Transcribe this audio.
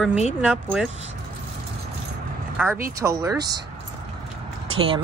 We're meeting up with RV Tollers, Tammy.